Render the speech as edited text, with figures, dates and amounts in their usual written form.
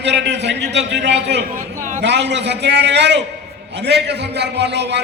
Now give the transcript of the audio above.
రెడ్డి, సంగీత శ్రీనివాసు, నాగుల సత్యనారాయణ గారు అనేక సందర్భాల్లో వారి.